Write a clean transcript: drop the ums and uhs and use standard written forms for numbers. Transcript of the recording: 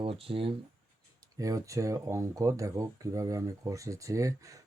করছি। এ হচ্ছে অঙ্ক, দেখো কিভাবে আমি কষেছি।